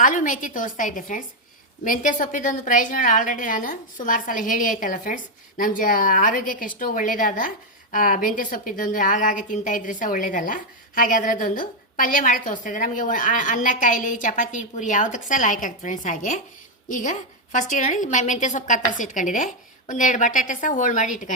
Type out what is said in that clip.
ಆಲೂ ಮೇಥಿ ತೋರಿಸ್ತಾ ಇದ್ದೆ ಫ್ರೆಂಡ್ಸ್. ಮೆಂತ್ಯ ಸೊಪ್ಪಿದೊಂದು ಪ್ರಯೋಜನ ಆಲ್ರೆಡಿ ನಾನು ಸುಮಾರು ಸಲ ಹೇಳಿ ಆಯ್ತಲ್ಲ ಫ್ರೆಂಡ್ಸ್. ನಮ್ಮ ಆರೋಗ್ಯಕ್ಕೆ ಎಷ್ಟೋ ಒಳ್ಳೆಯದಾದ ಮೆಂತ್ಯ ಸೊಪ್ಪಿದ್ದೊಂದು ಆಗಾಗ ತಿಂತಾ ಇದ್ರೆ ಸಹ ಒಳ್ಳೇದಲ್ಲ. ಹಾಗೆ ಅದರದ್ದೊಂದು ಪಲ್ಯ ಮಾಡಿ ತೋರಿಸ್ತಾ ಇದ್ದೆ. ನಮಗೆ ಅನ್ನ ಕಾಯಿಲೆ, ಚಪಾತಿ, ಪೂರಿ ಯಾವುದಕ್ಕೆ ಸಹ ಲಾಯ್ಕ್ ಆಗ್ತದೆ ಫ್ರೆಂಡ್ಸ್. ಹಾಗೆ ಈಗ ಫಸ್ಟಿಗೆ ನೋಡಿ, ಮೆಂತ್ಯ ಸೊಪ್ಪು ಕತ್ತರಿಸಿ ಇಟ್ಕೊಂಡಿದೆ. ಒಂದೆರಡು ಬಟಾಟೆ ಸಹ ಹೋಳು ಮಾಡಿ ಇಟ್ಕೊಂಡಿದ್ದೆ.